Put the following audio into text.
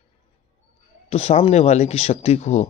तो सामने वाले की शक्ति को।